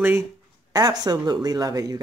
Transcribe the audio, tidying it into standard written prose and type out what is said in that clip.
Absolutely love it, you guys.